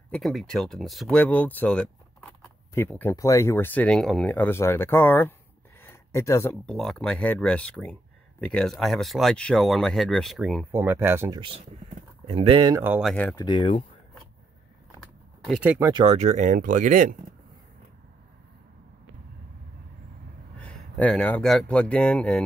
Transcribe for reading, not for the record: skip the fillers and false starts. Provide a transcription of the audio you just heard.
It can be tilted and swiveled so that people can play who are sitting on the other side of the car. It doesn't block my headrest screen because I have a slideshow on my headrest screen for my passengers. And then all I have to do is take my charger and plug it in. There, now I've got it plugged in and